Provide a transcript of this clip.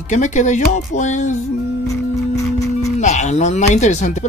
¿Qué me quedé yo? Pues nada, no, nada interesante.